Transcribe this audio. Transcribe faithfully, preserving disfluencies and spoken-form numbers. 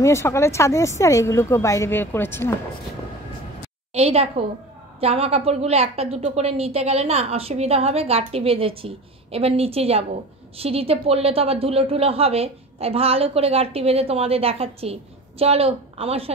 আমিও সকালে ছাদে এসেছি আর এগুলোকেও বাইরে বের করেছিলাম। এই দেখো জামা কাপড়গুলো একটা দুটো করে নিতে গেলে না অসুবিধা হবে, গাঁটটি বেঁধেছি, এবার নিচে যাব। সিঁড়িতে পড়লে তো আবার ধুলো টুলো হবে, তাই ভালো করে গাঁটটি বেঁধে তোমাদের দেখাচ্ছি। চলো আমার সঙ্গে।